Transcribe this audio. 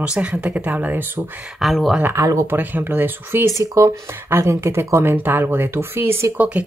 No sé, gente que te habla de su algo, por ejemplo, de su físico, alguien que te comenta algo de tu físico, que